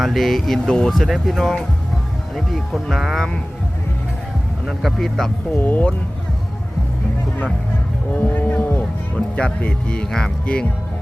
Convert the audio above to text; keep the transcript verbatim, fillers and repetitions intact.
เลอินโดใช่ไหมพี่น้อง อันนี้พี่คนน้ำ อันนั้นก็พี่ตะโขน คุณนะโอ้คนจัดเวทีงามจริง